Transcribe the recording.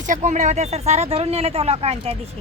कोंबड्या होत्या सर, साऱ्या धरून नेल्या त्या लोकांनी त्या दिवशी.